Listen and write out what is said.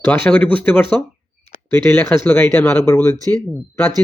তো আশা করি বুঝতে পারছো। তো এটাই লেখা ছিল গাড়িটা, আমি আরেকবার বলে দিচ্ছি, প্রাচীন।